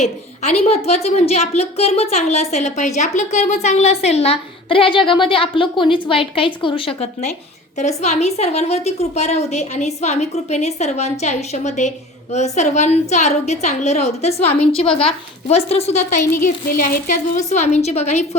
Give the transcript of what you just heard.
आणि महत्त्वाचं म्हणजे आपलं कर्म चांगलं असायला पाहिजे. आपलं कर्म चांगलं असेल ना तर ह्या जगामध्ये आपलं कोणीच वाईट काहीच करू शकत नाही. तर स्वामी सर्वांवरती कृपा राहू दे आणि स्वामी कृपेने सर्वांच्या आयुष्यामध्ये सर्वांचं आरोग्य चांगलं राहू दे. तर स्वामींची बघा वस्त्रसुद्धा ताईंनी घेतलेले आहेत. त्याचबरोबर स्वामींची बघा ही.